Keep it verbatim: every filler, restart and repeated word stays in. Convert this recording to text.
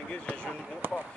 J'ai je ne vois pas.